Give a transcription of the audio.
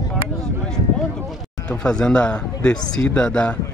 Estão fazendo a descida da